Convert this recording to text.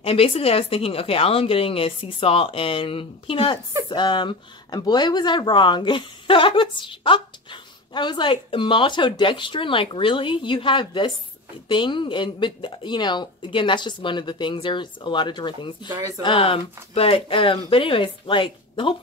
And basically I was thinking, okay, all I'm getting is sea salt and peanuts. And boy, was I wrong. I was shocked. I was like, maltodextrin, like really? You have this thing? And, but you know, again, that's just one of the things. There's a lot of different things. There's a lot. But anyways, like the whole